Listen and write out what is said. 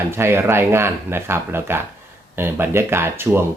ชัยรายงานนะครับ แล้วก็ บรรยากาศช่วง